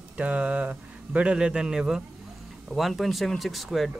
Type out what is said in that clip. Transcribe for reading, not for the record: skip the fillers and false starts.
Better late than never. 1.76 squared.